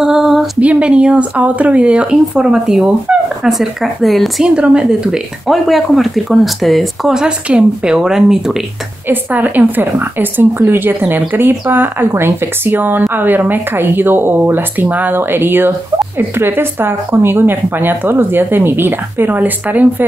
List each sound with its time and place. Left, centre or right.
0.0 s a sound: centre
0.6 s speech: right
3.5 s speech: centre
4.6 s speech: centre
5.5 s speech: centre
7.2 s a woman's voice: right
9.0 s a woman's voice: right
12.1 s speech: right